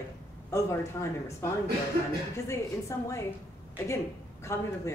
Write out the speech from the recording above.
of our time and responding to our time is because they, in some way, again, cognitively.